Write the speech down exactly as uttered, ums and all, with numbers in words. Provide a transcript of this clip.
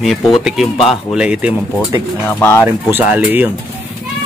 May putik yung paa, kulay itim ang putik. Kaya maaaring pusali yun.